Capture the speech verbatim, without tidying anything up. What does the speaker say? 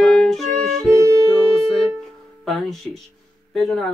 پنج شش، یک دو سه پنج شش. بدون.